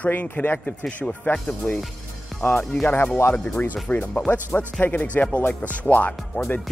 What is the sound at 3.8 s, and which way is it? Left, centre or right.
Speech, left.